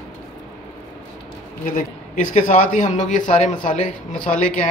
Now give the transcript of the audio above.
ये देखिए, इसके साथ ही हम लोग ये सारे मसाले क्या हैं।